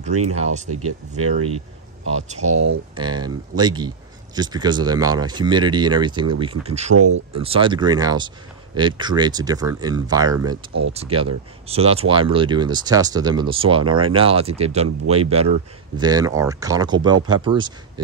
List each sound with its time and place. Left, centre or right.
0.3 s speech: centre
0.7 s speech: right
2.4 s speech: right
3.0 s speech: centre
7.0 s speech: right
7.3 s speech: centre